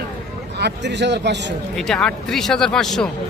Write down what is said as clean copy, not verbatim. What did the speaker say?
38,500। এটা 38,500।